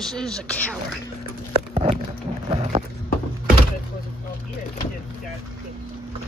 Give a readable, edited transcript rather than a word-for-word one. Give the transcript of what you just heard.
This is a coward.